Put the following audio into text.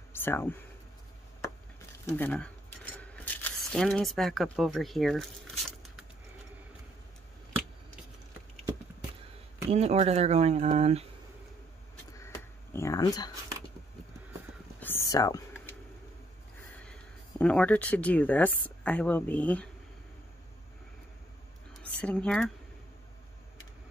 So I'm gonna stand these back up over here in the order they're going on. And so in order to do this, I will be sitting here.